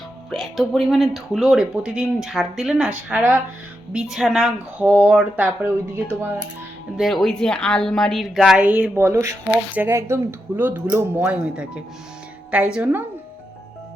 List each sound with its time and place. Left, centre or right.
0.3 s speech: centre
3.1 s speech: right
3.9 s a woman's voice: centre
4.8 s speech: centre
6.9 s speech: centre
8.6 s speech: centre; by 10.2 s right
10.6 s speech: right
11.2 s a woman's voice: centre